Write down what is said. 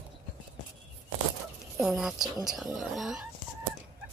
And that chicken's coming out now.